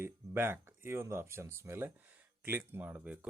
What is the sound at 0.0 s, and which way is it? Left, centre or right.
Speech, right.